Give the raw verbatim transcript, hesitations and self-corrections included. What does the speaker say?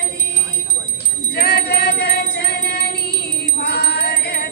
ಜಗದ ಜನನಿ. ಭಾರತ.